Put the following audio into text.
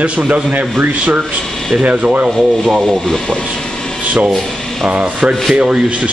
This one doesn't have grease zerks. It has oil holes all over the place. So Fred Kaler used to